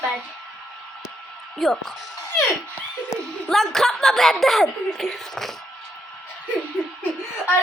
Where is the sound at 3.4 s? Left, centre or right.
Centre.